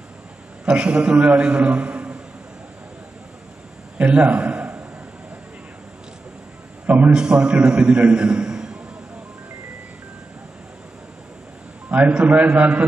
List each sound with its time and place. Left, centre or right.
0.7 s a man's voice: centre
4.0 s a man's voice: right
6.9 s a man's voice: right
11.9 s a man's voice: right